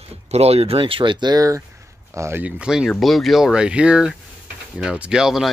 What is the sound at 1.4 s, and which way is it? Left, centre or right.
Speech, right.